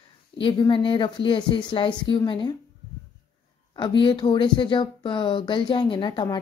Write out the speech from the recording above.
ये भी मैंने रफली ऐसे ही स्लाइस की हूँ मैंने। अब ये थोड़े से जब गल जाएंगे ना टमाटर।